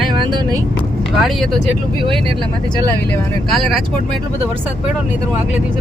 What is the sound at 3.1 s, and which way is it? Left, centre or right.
Speech, centre.